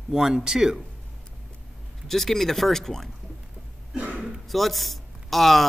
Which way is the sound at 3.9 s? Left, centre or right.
Right.